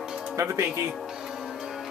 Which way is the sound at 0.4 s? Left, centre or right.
Right.